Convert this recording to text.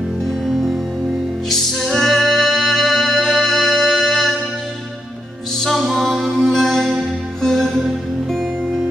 You search for someone like her.